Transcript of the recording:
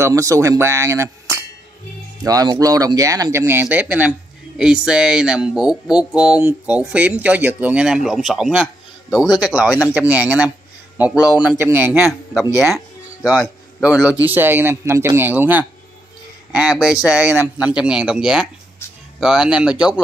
Cơm Su 23 nha anh em. Rồi một lô đồng giá 500 ngàn tiếp nha anh em. IC nè, bố côn, cổ phím, chó giật luôn nha anh em, lộn xộn ha. Đủ thứ các loại 500 ngàn nha anh em. Một lô 500 ngàn ha, đồng giá. Rồi, lô này lô chữ C nha anh em, 500 ngàn luôn ha. ABC nha anh em, 500 ngàn đồng giá. Rồi anh em nào chốt.